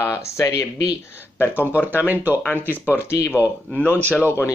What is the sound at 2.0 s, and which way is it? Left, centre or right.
Speech, right.